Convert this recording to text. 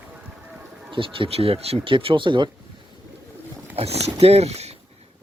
Keşke kepçeyi yak. Şimdi kepçe olsaydı bak. Ay siktir.